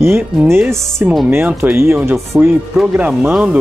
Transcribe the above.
E nesse momento aí, onde eu fui programando